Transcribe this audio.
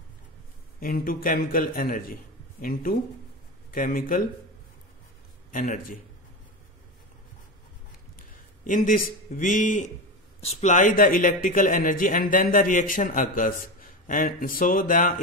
Into chemical energy, into chemical energy. In this we supply the electrical energy and then the reaction occurs, and so the